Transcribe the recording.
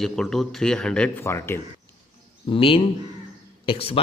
Equal to 314. Mean x bar.